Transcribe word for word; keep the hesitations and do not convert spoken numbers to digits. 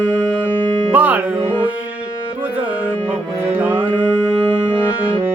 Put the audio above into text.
बाळ होईल तुझ फौजदार.